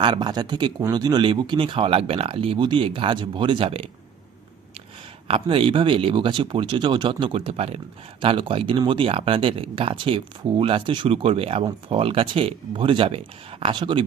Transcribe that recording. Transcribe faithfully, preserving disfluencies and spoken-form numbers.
আর বাজার থেকে কোনোদিনও লেবু কিনে খাওয়া লাগবে না, লেবু দিয়ে গাছ ভরে যাবে। আপনারা এইভাবে লেবু গাছের পরিচর্যা ও যত্ন করতে পারেন, তাহলে কয়েকদিনের মধ্যেই আপনাদের গাছে ফুল আসতে শুরু করবে এবং ফল গাছে ভরে যাবে। আশা করি।